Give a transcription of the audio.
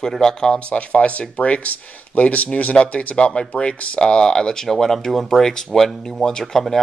twitter.com/phisigbreaks. Latest news and updates about my breaks. I let you know when I'm doing breaks, when new ones are coming